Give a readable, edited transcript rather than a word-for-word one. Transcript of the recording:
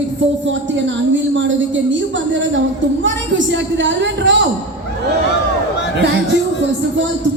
440ಯನ್ನು unveil ಮಾಡೋದಕ್ಕೆ ನೀವು ಬಂದಿರೋದು ನಮಗೆ ತುಂಬಾನೇ ಖುಷಿ ಆಗ್ತಿದೆ, ಅಲ್ವೇನ್ರೋ? Thank you first of all.